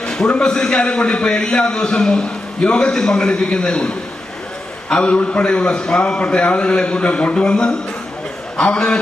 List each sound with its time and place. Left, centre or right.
0.0 s a man's voice: centre